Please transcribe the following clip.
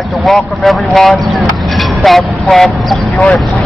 Like to welcome everyone to the 2012 Peoria Police.